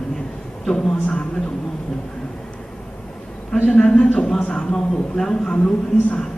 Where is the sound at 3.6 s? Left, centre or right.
Left.